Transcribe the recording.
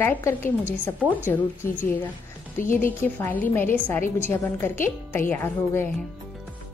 करके मुझे सपोर्ट ज़रूर कीजिएगा। तो ये देखिए फाइनली मेरे सारे गुजिया बन करके तैयार हो गए हैं।